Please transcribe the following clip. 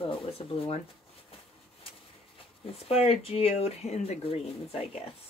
So it was a blue one. Inspired Geode in the greens, I guess.